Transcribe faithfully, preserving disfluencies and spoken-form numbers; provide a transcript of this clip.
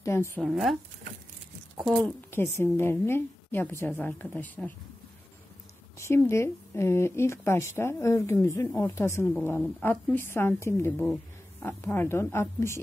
Sonra kol kesimlerini yapacağız arkadaşlar. Şimdi e, ilk başta örgümüzün ortasını bulalım. altmış santimdi bu, pardon altmış.